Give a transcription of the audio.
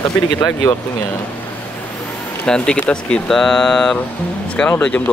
Tapi dikit lagi waktunya. Nanti kita sekitar, sekarang udah jam